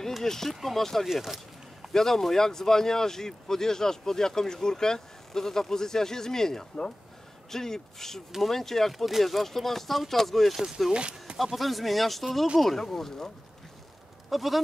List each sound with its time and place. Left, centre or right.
0.2 s speech: centre
0.6 s speech: centre
1.0 s a sound: centre
1.9 s speech: centre
10.9 s speech: right
11.3 s speech: centre
14.3 s speech: centre